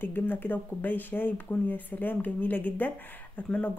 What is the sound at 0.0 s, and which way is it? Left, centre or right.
Speech, left.